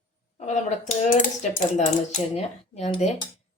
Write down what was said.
അപ്പോൾ നമ്മുടെ third step എന്താണെന്ന് വെച്ച് കഴിഞ്ഞാൽ, ഞാൻ ദേ